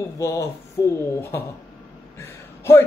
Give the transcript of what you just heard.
War vor. Heute.